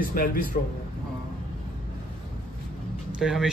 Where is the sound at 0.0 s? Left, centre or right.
Left.